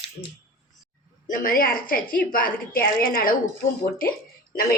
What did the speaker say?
இந்த மாதிரி அரைச்சாச்சு. இப்போ அதுக்கு தேவையான அளவு உப்பும் போட்டு நம்ம.